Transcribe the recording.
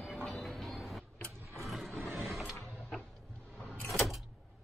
(no speech)